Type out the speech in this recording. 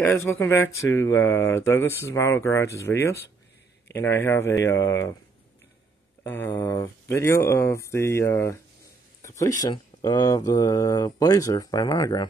Guys, welcome back to Douglas's Model Garage's videos, and I have a video of the completion of the Blazer by Monogram.